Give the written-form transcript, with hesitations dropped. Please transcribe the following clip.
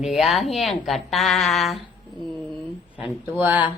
เหลือแฮงกะตา ซั่นตั่ว